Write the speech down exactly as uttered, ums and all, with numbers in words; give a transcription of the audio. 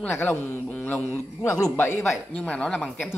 Là cái lồng lồng cũng là cái lồng bẫy vậy, nhưng mà nó là bằng kẽm.